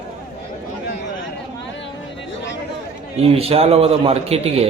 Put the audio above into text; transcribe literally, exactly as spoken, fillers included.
ಈ ವಿಶಾಲವಾದ ಮಾರ್ಕೆಟಿಗೆ.